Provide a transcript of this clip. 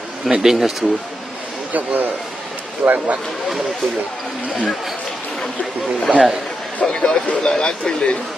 មិនដេញទៅស្រួល ចុះឡើងបាត់មិនអង្គុយលេង ឡើងអង្គុយលេង។